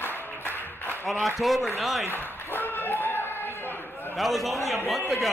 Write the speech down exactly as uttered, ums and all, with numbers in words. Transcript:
On October ninth. That was only a month ago.